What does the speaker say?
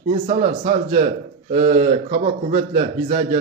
İnsanlar sadece kaba kuvvetle hizaya.